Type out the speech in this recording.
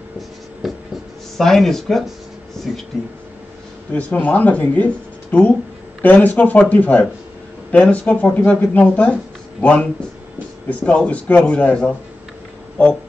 sine square 60। तो इसमें मान रखेंगे 2 tan square 45, tan square 45 कितना होता है 1, इसका स्क्वायर हो जाएगा, और।